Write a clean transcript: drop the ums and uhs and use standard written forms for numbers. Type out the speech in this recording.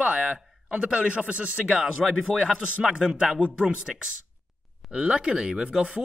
Fire on the Polish officers' cigars right before you have to smack them down with broomsticks. Luckily, we've got 4